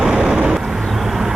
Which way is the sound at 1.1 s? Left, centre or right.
Centre.